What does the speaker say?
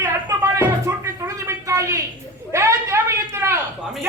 அன்பு மாலைகளை சூட்டி துணிந்து விட்டாயே. ஏ தேவயந்திரா,